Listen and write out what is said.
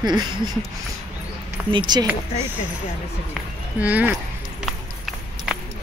नीचे है।